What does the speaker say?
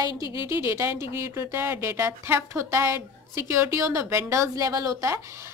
Integrity, data integrity होता है, data theft होता है, security on the vendors level होता है।